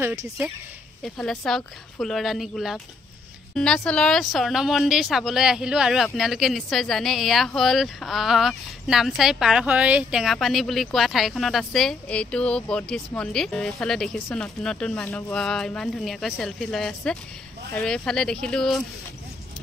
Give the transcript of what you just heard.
হৈ উঠিছে। এইফালে চাওক, ফুলৰ ৰাণী গোলাপ। অৰুণাচলৰ স্বৰ্ণ মন্দিৰ চাবলৈ আহিলোঁ আৰু আপোনালোকে নিশ্চয় জানে, এয়া হ'ল নামচাই পাৰ হৈ টেঙাপানী বুলি কোৱা ঠাইখনত আছে এইটো বৌদ্ধিষ্ট মন্দিৰ। আৰু এইফালে দেখিছোঁ নতুন নতুন মানুহ, ইমান ধুনীয়াকৈ চেলফি লৈ আছে। আৰু এইফালে দেখিলোঁ।